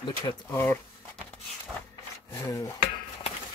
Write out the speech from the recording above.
Look at our.